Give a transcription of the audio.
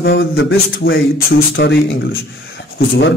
About the best way to study English. أخوك الصغير.